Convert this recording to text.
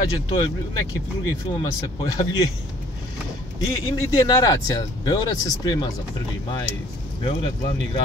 To je u nekim drugim filmima se pojavljuje. I ide naracija, Beograd se sprema za 1. maj, Beograd, glavni grad.